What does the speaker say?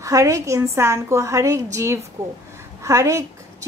हर एक इंसान को, हर एक जीव को, हर एक।